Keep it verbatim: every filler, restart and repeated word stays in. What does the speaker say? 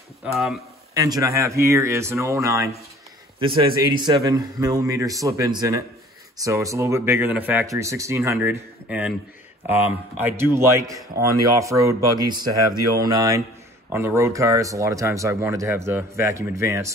Um, engine I have here is an oh nine. This has eighty-seven millimeter slip-ins in it, so it's a little bit bigger than a factory sixteen hundred. And um, I do like on the off-road buggies to have the oh nine. On the road cars, a lot of times I wanted to have the vacuum advance.